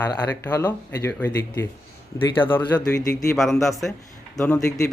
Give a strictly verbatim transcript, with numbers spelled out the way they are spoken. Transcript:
আর আরেকটা হলো এই যে ওই দিক দিয়ে। দুইটা দরজা, দুই দিক দিয়ে বারান্দা আছে, দোনো দিক দিয়ে।